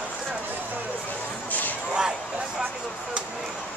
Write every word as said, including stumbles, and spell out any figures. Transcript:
That's why he looks so mean.